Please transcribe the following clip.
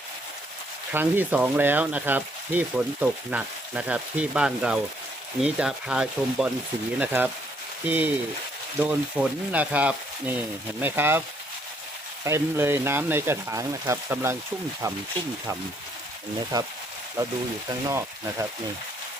ครั้งที่สองแล้วนะครับ ที่ฝนตกหนักนะครับ ที่บ้านเรา นี้จะพาชมบอนสีนะครับ ที่โดนฝนนะครับ นี่เห็นไหมครับ เต็มเลยน้ำในกระถางนะครับกำลังชุ่มฉ่ำชุ่มฉ่ำเห็นไหมครับ เราดูอยู่ข้างนอกนะครับนี่